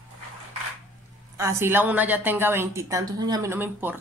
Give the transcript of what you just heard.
Así la una ya tenga veintitantos años, a mí no me importa.